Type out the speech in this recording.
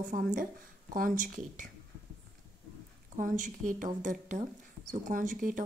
Perform the conjugate of the term. So conjugate.